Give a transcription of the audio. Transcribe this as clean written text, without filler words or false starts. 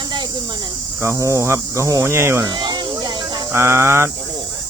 ได้ขึ้นมานั่น กระโหครับกระโหใหญ่วะน่ะ ใหญ่ค่ะ อาด